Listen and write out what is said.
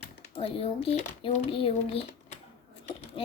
여기, 여기, 여기.